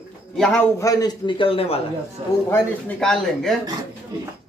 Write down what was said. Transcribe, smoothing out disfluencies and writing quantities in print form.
यहाँ उभयनिष्ठ निकलने वाला है, तो उभयनिष्ठ निकाल लेंगे।